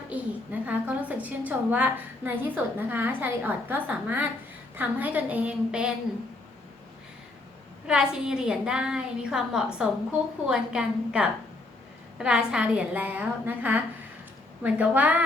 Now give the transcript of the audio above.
อีกนะคะ ก็รู้สึกชื่นชมว่าในที่สุดนะคะ Chariot ก็สามารถทำให้ตนเองเป็น ราชินีเหรียญได้มีความเหมาะสมคู่ควรกันกับ ราชาเหรียญแล้วนะคะ เหมือนกับว่า